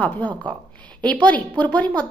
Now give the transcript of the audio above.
ଅଭିଭାବକ। ଏହିପରି ପୂର୍ବରେ।